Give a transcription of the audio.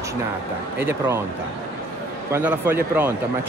Macinata ed è pronta. Quando la foglia è pronta,